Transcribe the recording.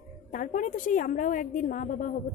তারপরে তো সেই আমরাও একদিন মা বাবা হব।